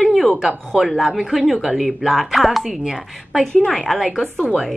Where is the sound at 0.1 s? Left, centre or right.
Centre.